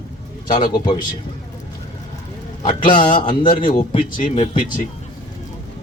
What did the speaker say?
చాలా గొప్ప విషయం. అట్లా అందరినీ ఒప్పించి మెప్పించి.